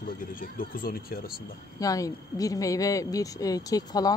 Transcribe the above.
Gelecek 9-12 arasında. Yani bir meyve, bir kek falan.